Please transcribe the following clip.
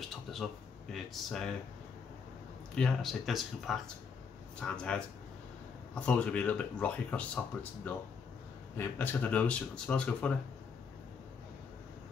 Just top this up. It's, yeah, I say densely compact, it's handhead. I thought it was going to be a little bit rocky across the top, but it's not. Let's get the nose to it. Let's go for it.